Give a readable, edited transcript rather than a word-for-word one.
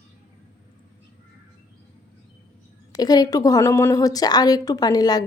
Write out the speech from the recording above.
এখানে একটু ঘন মনে হচ্ছে, আর একটু পানি লাগবে।